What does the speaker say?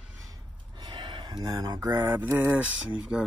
And then I'll grab this, and you've got